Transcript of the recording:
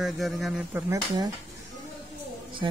Jaringan internet ya. Saya